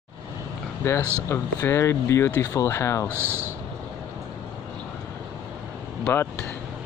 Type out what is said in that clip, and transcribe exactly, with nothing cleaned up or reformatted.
That's a very beautiful house. But